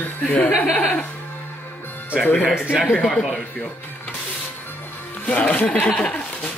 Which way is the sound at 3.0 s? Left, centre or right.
Centre.